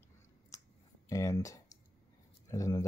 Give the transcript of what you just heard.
And there's an